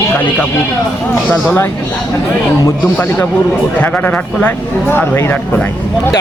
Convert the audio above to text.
কালিকাপুর তালতলায়, মধ্যম কালিকাপুর খেয়াঘাটার হাটখোলায় আর ভেইর হাটখোলায়।